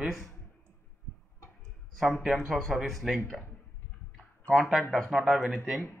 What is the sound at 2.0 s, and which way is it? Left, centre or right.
Speech, centre.